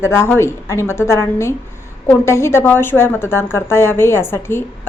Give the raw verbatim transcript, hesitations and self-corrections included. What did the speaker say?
राहावी आणि मतदारांनी कोणत्याही दबावाशिवाय मतदान करता यावे यासाठी.